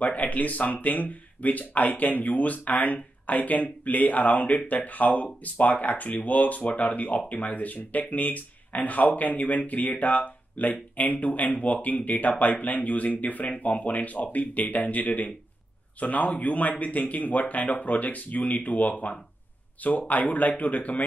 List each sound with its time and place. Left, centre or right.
0.0 s speech: left